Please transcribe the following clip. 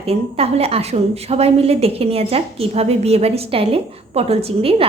তাহলে আসুন সবাই মিলে দেখে নেওয়া যাক কীভাবে বিয়েবাড়ি স্টাইলে পটল চিংড়ি।